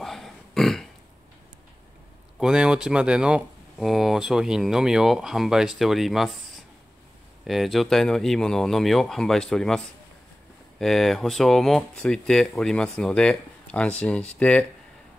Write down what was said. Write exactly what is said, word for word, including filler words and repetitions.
ごねん落ちまでの商品のみを販売しております。えー、状態のいいもののみを販売しております。えー、保証もついておりますので、安心して。